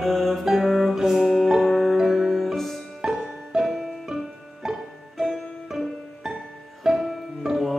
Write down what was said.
Of your horse.